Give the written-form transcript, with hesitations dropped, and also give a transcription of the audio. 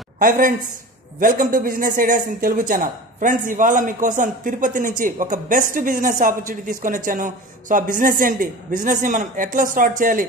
Hi friends, welcome to Business Ideas in Telugu channel. Friends, ఇవాళ మీకోసం తిరుపతి నుంచి ఒక best business opportunity తీసుకొని వచ్చాను. సో ఆ బిజినెస్ ఏంటి, బిజినెస్ని మనం ఎట్లా స్టార్ట్ చేయాలి,